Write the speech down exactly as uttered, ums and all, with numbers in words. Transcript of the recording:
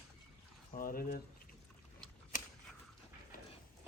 Fareler.